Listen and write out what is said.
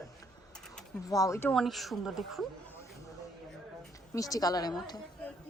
Wow, এটা অনেক সুন্দর, দেখুন মিষ্টি কালারের মধ্যে।